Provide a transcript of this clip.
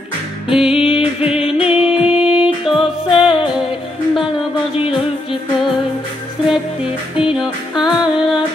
L'infinito sei, bello così dolce poi, stretti fino alla.